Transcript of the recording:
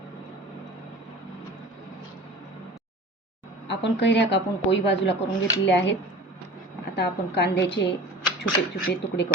आपण कैऱ्या कापून कोळी बाजूला करून घेतलेल्या आहेत. आता आपण कांद्याचे छोटे छोटे तुकडे.